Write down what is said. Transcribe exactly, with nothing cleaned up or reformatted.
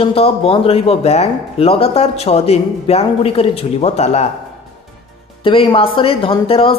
ପର୍ଯ୍ୟନ୍ତ ବନ୍ଦ ରହିବ ବ୍ୟାଙ୍କ। ଲଗାତାର ଛଅ ଦିନ ବ୍ୟାଙ୍କଗୁଡ଼ିକରେ ଝୁଲିବ ତାଲା। ତେବେ ଏହି ମାସରେ ଧନତେରସ।